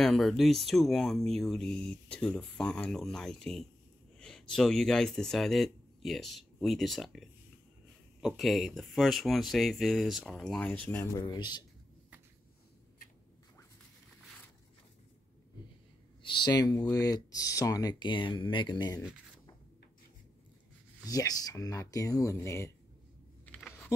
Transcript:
Remember, these two want immunity to the final 19. So you guys decided? Yes, we decided. Okay, the first one safe is our Alliance members. Same with Sonic and Mega Man. Yes, I'm not getting eliminated.